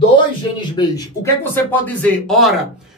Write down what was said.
Dois genes B. O que é que você pode dizer? Ora,